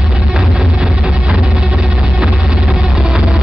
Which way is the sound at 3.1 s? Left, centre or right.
Centre.